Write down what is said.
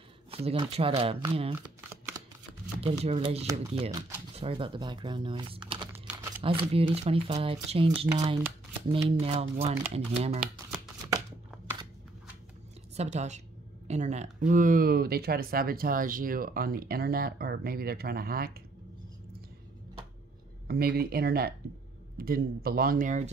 So they're going to try to, you know, get into a relationship with you. Sorry about the background noise. Eyes of Beauty, 25, Change 9, Main Nail 1, and Hammer. Sabotage. Internet. Ooh, they try to sabotage you on the internet, or maybe they're trying to hack. Or maybe the internet didn't belong there.